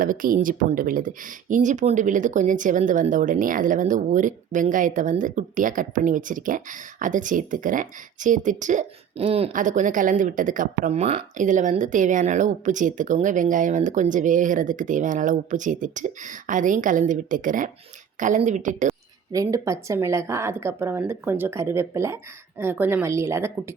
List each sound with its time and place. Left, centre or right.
0.0 s a woman's voice: right
19.3 s speech: centre